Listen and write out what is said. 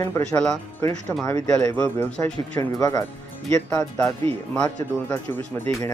प्रशाला, कनिष्ठ महाविद्यालय व व्यवसाय शिक्षण विभागात इयत्ता 10वी मार्च 2024मध्ये घेण्यात.